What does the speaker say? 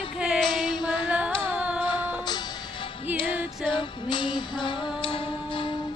Came along, you took me home.